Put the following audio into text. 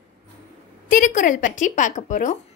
திருக்குறள் பற்றி பார்க்க போகிறோம்.